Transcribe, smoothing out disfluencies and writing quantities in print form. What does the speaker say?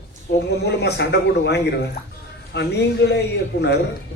உங்கள் மூலமாக சண்டை போட்டு வாங்கிடுவேன். நீங்களே இயக்குனர்.